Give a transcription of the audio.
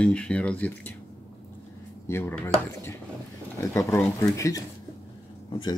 Нынешние розетки. Евророзетки. Давайте попробуем включить. Вот я.